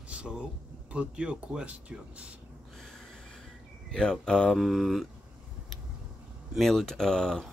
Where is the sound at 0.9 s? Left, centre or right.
Centre.